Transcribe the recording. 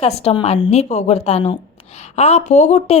కష్టం అన్నీ పోగొడతాను. ఆ పోగొట్టే.